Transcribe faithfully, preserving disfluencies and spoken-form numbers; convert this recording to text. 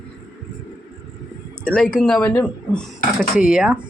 ലൈക്കും കമൻറ്റും ഒക്കെ ചെയ്യുക.